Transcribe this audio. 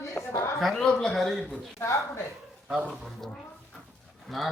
கருவேப்பிலை கருகி போச்சு. சாப்பிடு. சாப்பிடு. நான்.